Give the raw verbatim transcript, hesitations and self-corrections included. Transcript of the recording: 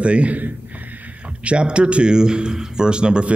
Chapter two, verse number